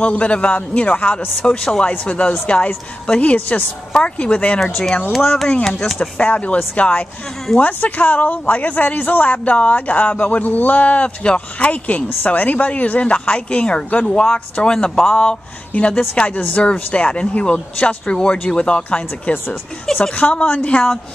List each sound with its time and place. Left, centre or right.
0.0 s a woman's voice: left
1.4 s a woman's voice: centre; by 3.6 s left
3.9 s a woman's voice: left
5.1 s speech: centre
5.9 s a woman's voice: left